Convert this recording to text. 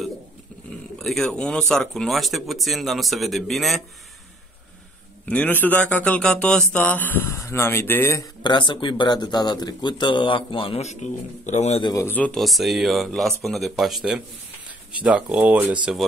Adică unul s-ar cunoaște puțin, dar nu se vede bine. Nici nu știu dacă a călcat ăsta, n-am idee. Prea să cuibărea de data trecută, acum nu știu, rămâne de văzut, o să-i las până de Paște. Și dacă ouăle se vor